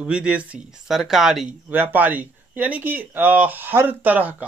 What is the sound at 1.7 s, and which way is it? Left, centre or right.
Speech, right.